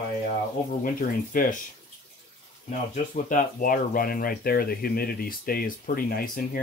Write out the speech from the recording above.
My overwintering fish. Now, just with that water running right there, the humidity stays pretty nice in here.